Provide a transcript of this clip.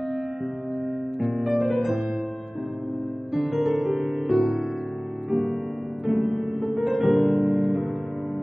(no speech)